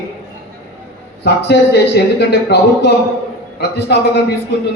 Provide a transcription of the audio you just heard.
Success చేసి, ఎందుకంటే ప్రభుత్వం ప్రతిష్టాపకంగా తీసుకుంటుంది.